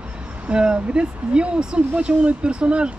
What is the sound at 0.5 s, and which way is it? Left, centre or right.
Speech, right.